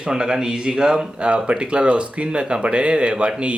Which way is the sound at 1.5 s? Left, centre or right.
Right.